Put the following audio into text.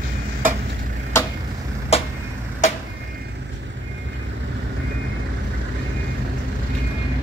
(no speech)